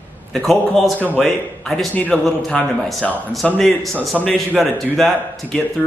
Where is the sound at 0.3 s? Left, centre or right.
Centre.